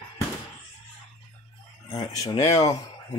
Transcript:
Alright, so now